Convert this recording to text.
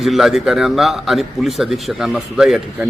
जिल्हाधिकाऱ्यांना आणि पोलीस अधीक्षकांना सुद्धा या ठिकाणी.